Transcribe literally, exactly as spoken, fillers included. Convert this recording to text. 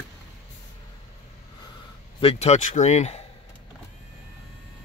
Big touchscreen.